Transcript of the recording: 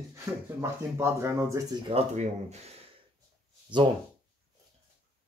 Macht die ein paar 360 Grad Drehungen. So.